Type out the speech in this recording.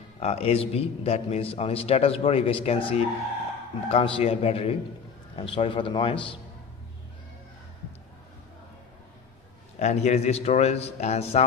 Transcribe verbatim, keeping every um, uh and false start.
uh, S B. That means on status bar you guys can see can't see a battery. I'm sorry for the noise. And here is the storage and sound.